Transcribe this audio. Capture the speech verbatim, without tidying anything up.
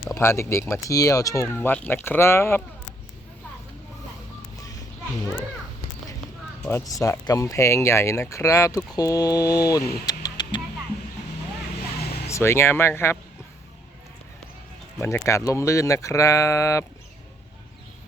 เราพาเด็กๆมาเที่ยวชมวัดนะครับ อืม วัดสระกำแพงใหญ่นะครับทุกคน สวยงามมากครับ บรรยากาศร่มรื่นนะครับ